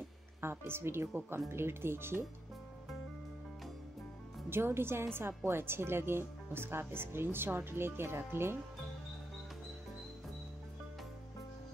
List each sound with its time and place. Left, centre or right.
0.4 s speech: right
4.5 s a woman's voice: right